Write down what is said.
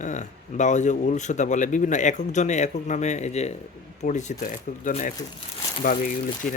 হ্যাঁ, বা ওই যে উল সুতা বলে, বিভিন্ন একক জনে একক নামে এই যে পরিচিত, একক জনে এককভাবে এগুলো চিনে।